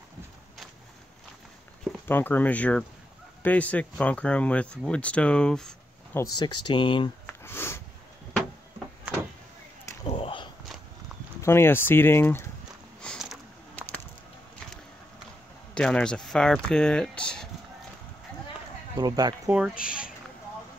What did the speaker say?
Bunk room is your basic bunk room with wood stove, holds 16. Oh, plenty of seating. Down there's a fire pit, little back porch.